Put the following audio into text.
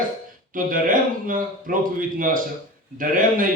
То даремна проповідь наша, даремна.